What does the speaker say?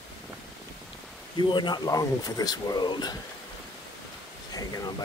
You are not long for this world. Hanging on by.